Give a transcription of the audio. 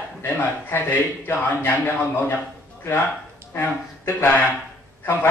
để mà khai thị cho họ nhận để họ ngộ nhập cái đó, tức là không phải.